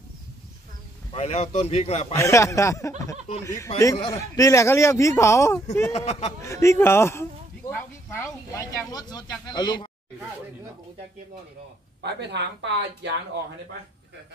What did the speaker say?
ไปแล้วต้นพริกนะไปแล้วต้นพริกไป พริก แล้วนะ นี่แหละเขาเรียกพริกเผาพริกเผา พริกเผาพริกเผามาจากรถสดจากทะเล เอาลุง ไปถางปลายางออกให้ได้ไป